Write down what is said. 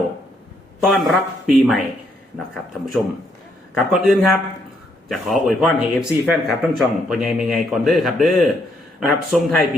ต้อนรับปีใหม่นะครับท่านผู้ชม ครับก่อนอื่นครับ จะขออวยพรให้ FC แฟนคลับทั้งช่องพ่อใหญ่แม่ใหญ่ก่อนเด้อครับเด้อนะครับส่งท้ายปี